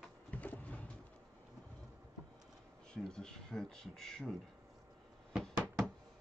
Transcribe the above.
See if this fits. It should.